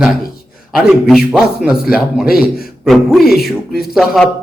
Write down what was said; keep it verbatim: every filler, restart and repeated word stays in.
नाही आणि विश्वास नसल्यामुळे प्रभू येशू ख्रिस्त हा.